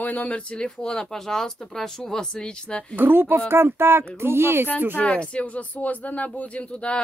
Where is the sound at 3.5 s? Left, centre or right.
Right.